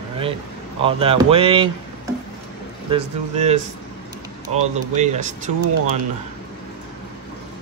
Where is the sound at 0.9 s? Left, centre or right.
Centre.